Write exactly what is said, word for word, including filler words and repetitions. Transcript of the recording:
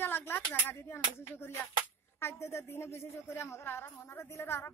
লাখ লাখ জায়গা দিয়ে দিয়ে বেশি শুকরিয়া, খাদ্য দিনে বেশি শুকরিয়া, মগর আর মনারে দিলে আর।